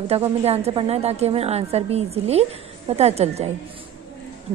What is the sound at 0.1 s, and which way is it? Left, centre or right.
A woman's voice, right.